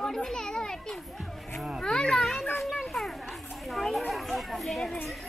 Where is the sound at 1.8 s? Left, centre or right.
Centre.